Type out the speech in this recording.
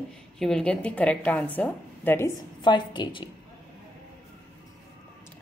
You will get the correct answer, that is 5 kg.